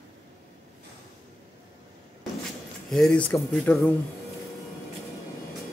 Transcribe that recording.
Here is computer room.